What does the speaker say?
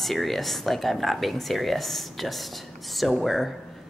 Serious, like I'm not being serious, just so we're